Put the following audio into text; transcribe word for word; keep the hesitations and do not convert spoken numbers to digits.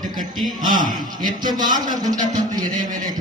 ಕಟ್ಟಿ ಹಾ. ಎತ್ತು ಬಾರದ ಗುಂಡ ತಂದು ಎದೆ ಮೇಲೆ.